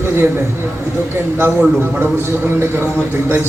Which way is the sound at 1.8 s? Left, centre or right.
Right.